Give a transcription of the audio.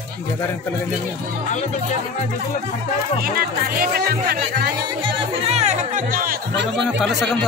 ᱜᱮᱫᱟᱨᱤᱝ ᱚᱠᱟ ᱞᱮᱠᱟ ᱧᱮᱞ ᱧᱚᱜ᱾ ᱵᱟᱝᱟ, ᱵᱟᱝᱟ, ᱛᱟᱞᱮ ᱥᱟᱠᱟᱢ ᱫᱚ᱾